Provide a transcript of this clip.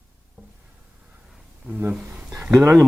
Generalnie.